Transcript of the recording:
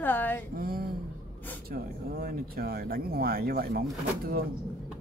Rồi. Ừ. Trời ơi trời, đánh hoài như vậy mà không vẫn thương.